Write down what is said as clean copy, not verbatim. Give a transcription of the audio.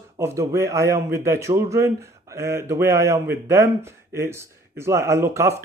of the way I am with their children, the way I am with them. It's like I look after.